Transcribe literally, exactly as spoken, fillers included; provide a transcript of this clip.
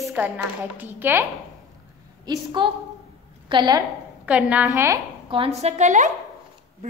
करना है, ठीक है। इसको कलर करना है, कौन सा कलर?